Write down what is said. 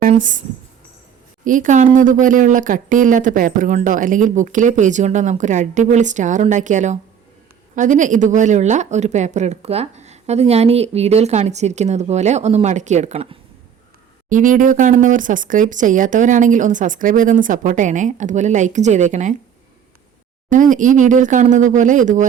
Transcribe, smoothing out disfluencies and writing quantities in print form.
Friends, ഈ കാണുന്നത് പോലെയുള്ള കട്ടിയില്ലാത്ത പേപ്പർ കൊണ്ടോ അല്ലെങ്കിൽ ബുക്കിലെ പേജ് കൊണ്ടോ നമുക്കൊരു അടിപൊളി സ്റ്റാർ ഉണ്ടാക്കിയാലോ? അതിന് ഇതുപോലെയുള്ള ഒരു പേപ്പർ എടുക്കുക. അത് ഞാൻ ഈ വീഡിയോയിൽ കാണിച്ചിരിക്കുന്നത് പോലെ ഒന്ന് മടക്കിയെടുക്കണം. ഈ വീഡിയോ കാണുന്നവർ സബ്സ്ക്രൈബ് ചെയ്യാത്തവരാണെങ്കിൽ ഒന്ന് സബ്സ്ക്രൈബ് ചെയ്തൊന്ന് സപ്പോർട്ട് ചെയ്യണേ. അതുപോലെ ലൈക്കും ചെയ്തേക്കണേ. അങ്ങനെ ഈ വീഡിയോയിൽ കാണുന്നത് പോലെ ഇതുപോലെ.